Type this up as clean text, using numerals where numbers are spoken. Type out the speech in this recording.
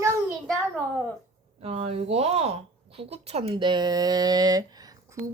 기다려. 아, 이거 구급차인데.